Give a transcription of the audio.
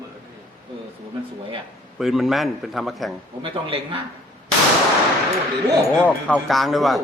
เออศูนย์มันสวยอ่ะ ปืนมันแม่นเป็นทำมาแข่ง ผมไม่ต้องเล็งมาก โอ้โหเข้ากลางเลยว่ะ